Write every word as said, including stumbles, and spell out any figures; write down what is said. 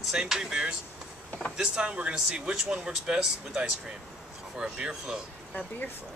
Same three beers. This time we're gonna see which one works best with ice cream for a beer float. A beer float.